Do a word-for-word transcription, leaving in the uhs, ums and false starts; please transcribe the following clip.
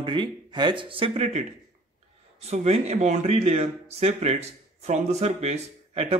Boundary has separated. So when a boundary layer separates from the surface at a